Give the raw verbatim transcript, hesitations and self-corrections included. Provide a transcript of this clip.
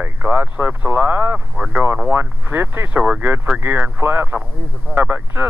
Glide slope's alive. We're doing one fifty, so we're good for gear and flaps. I'm gonna use the power back just